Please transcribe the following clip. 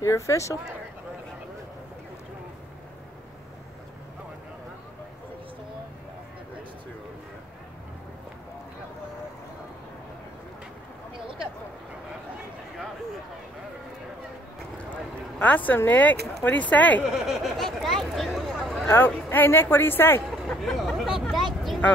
You're official. Awesome, Nick. What do you say? Oh, hey, Nick, what do you say?